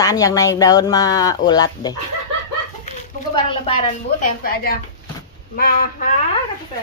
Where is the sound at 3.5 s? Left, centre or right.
Centre.